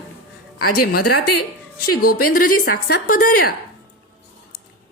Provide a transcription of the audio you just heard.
આજે મધરાતે શ્રી ગોપેન્દ્રજી સાક્ષાત પધાર્યા.